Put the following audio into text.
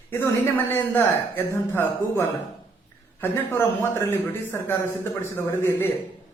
ಇದು ನಿನ್ನೆ ಮೊನ್ನೆಯಿಂದ ಎದ್ದಂತಹ ಕೂಗು ಅಲ್ಲ. 1830ರಲ್ಲಿ ಬ್ರಿಟಿಷ್ ಸರ್ಕಾರ ಸಿದ್ಧಪಡಿಸಿದ ವರದಿಯಲ್ಲಿ.